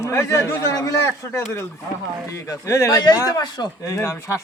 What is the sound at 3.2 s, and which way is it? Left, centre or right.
Speech, left.